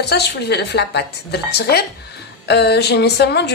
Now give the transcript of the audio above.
درتهاش في la pâte, درت غير j'ai mis seulement du.